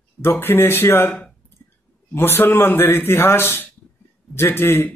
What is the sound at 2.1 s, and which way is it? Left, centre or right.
Speech, left.